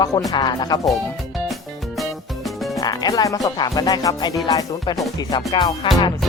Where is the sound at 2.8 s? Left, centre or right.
Left.